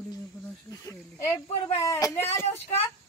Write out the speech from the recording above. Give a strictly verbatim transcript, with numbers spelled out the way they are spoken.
ए बरोबर, मी आलोस का?